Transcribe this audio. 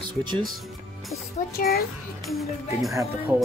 Switches. The switchers. Then you have the whole.